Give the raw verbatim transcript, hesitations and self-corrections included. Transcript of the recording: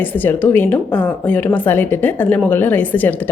Rice ചേർത്തു. വീണ്ടും ഈ ഒരു മസാല ഇട്ടിട്ട് അതിന്റെ മുകളിൽ റൈസ് ചേർത്തിട്ട്.